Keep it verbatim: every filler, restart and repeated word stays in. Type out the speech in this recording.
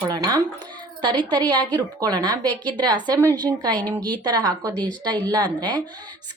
ತರಿ ತರಿಯಾಗಿ ರುಬ್ಕೊಳ್ಳೋಣ. ಬೇಕಿದ್ದರೆ ಹಸಿಮೆಣ್ಸಿನ್ಕಾಯಿ ನಿಮ್ಗೆ ಈ ಥರ ಹಾಕೋದು ಇಷ್ಟ ಇಲ್ಲ ಅಂದರೆ.